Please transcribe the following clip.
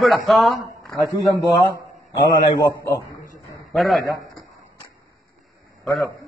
الحصان؟ شو ذنبه؟ الله لا يوفقه. فرج فرج.